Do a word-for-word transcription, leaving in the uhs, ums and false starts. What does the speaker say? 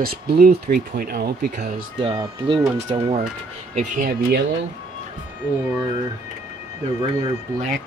This blue three point oh because the blue ones don't work. If you have yellow or the regular black.